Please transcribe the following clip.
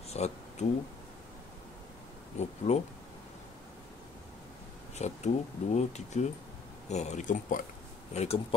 1, 20, 1, 2, 3. Ha, hari keempat. Hari keempat.